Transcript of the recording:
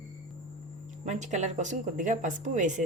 మంచి కలర్ కోసం కొద్దిగా పసుపు.